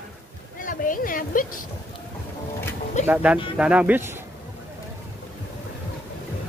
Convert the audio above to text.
Đây là biển nè, beach. Đà Nẵng Beach.